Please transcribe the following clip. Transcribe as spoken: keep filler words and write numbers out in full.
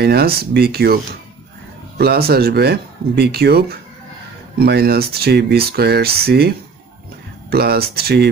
Minus B cube plus আসবে B cube minus three B square C plus three.